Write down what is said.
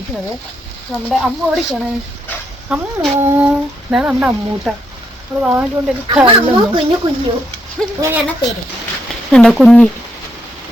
നമ്മുടെ അമ്മ എവിടേക്കാണ്? അമ്മോ, ഇതാണ് നമ്മുടെ അമ്മൂട്ട. നമ്മള് വാലുകൊണ്ട് എനിക്ക് കുഞ്ഞു കുഞ്ഞു അങ്ങനെയാണ് പേര്. ഉണ്ടോ കുഞ്ഞി.